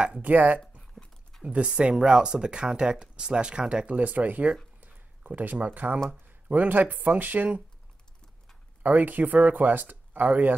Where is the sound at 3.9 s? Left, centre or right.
Right.